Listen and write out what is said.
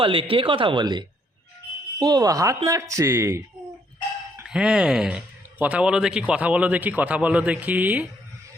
বলে? কে কথা বলে? ও বাবা, হাত নাড়ছে। হ্যাঁ, কথা বলো দেখি, কথা বলো দেখি, কথা বলো দেখি।